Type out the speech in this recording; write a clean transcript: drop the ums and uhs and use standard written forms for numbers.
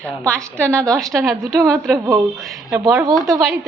5টা না 10টা না, দুটো মাত্র বউ, বড় বউ তো বাড়িতে।